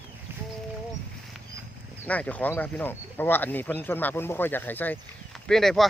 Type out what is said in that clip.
น่าจะของนะพี่น้องเพราะว่าอันนี้เพิ่นส่วนมากเพิ่นบ่ค่อยอยากให้ใส่เป็นไดพ่อ